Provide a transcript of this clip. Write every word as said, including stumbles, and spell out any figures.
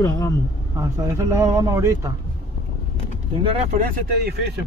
Vamos, hasta ese lado vamos ahorita. Tenga referencia a este edificio.